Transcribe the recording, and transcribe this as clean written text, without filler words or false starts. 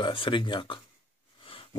Середняк.